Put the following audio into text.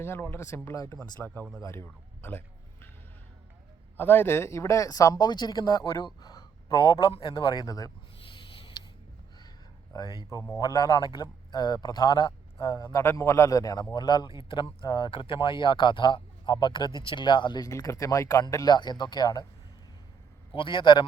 കഴിഞ്ഞാൽ വളരെ സിമ്പിളായിട്ട് മനസ്സിലാക്കാവുന്ന കാര്യമുള്ളൂ, അല്ലേ? അതായത് ഇവിടെ സംഭവിച്ചിരിക്കുന്ന ഒരു പ്രോബ്ലം എന്ന് പറയുന്നത്, ഇപ്പോൾ മോഹൻലാലാണെങ്കിലും പ്രധാന നടൻ മോഹൻലാൽ തന്നെയാണ്. മോഹൻലാൽ ഇത്തരം കൃത്യമായി ആ കഥ അപഗ്രഥിച്ചില്ല അല്ലെങ്കിൽ കൃത്യമായി കണ്ടില്ല എന്നൊക്കെയാണ് പുതിയ തരം.